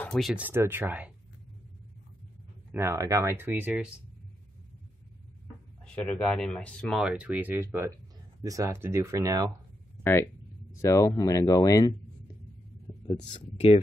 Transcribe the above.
We should still try. Now, I got my tweezers. I should have gotten my smaller tweezers, but this will have to do for now. Alright, so I'm gonna go in. Let's give